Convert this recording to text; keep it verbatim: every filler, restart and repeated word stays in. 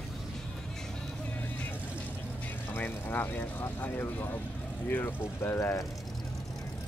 I mean, and out here, out here we've got a beautiful Bel Air.